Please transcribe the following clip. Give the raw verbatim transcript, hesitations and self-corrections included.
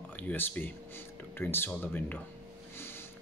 U S B to, to install the window.